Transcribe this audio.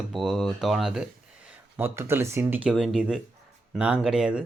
தோணாது. மொத்தத்தில் சிந்திக்க வேண்டியது நான் கிடையாது.